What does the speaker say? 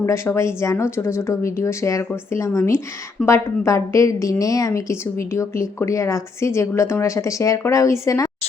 তোমরা সবাই জানো, ছোটো ছোটো ভিডিও শেয়ার করছিলাম আমি, বাট বার্থডের দিনে আমি কিছু ভিডিও ক্লিক করিয়া রাখছি, যেগুলো তোমরা সাথে শেয়ার করা হইছে না।